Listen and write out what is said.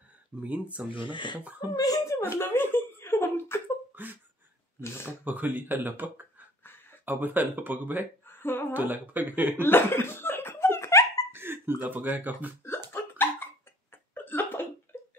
Mean समझो ना, खत्म काम। मीन से मतलब ही नहीं है हमको। लपक बगुलिया लपक, अब ना लपक बे तो लपक लपक गए कब लपक।